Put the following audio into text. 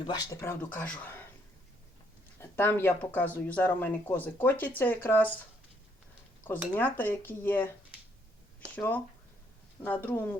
Бачите, правду кажу. Там я показую, зараз у мене кози котяться якраз, козенята, які є. Що на другому.